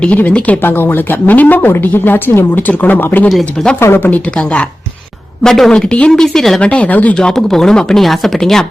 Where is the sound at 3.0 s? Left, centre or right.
Left.